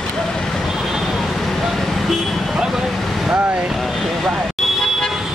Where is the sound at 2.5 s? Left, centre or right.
Centre.